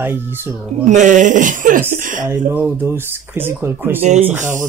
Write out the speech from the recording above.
So Nee. Yes, I know those quizzical questions.